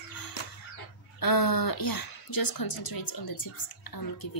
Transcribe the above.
Yeah, just concentrate on the tips I'm giving.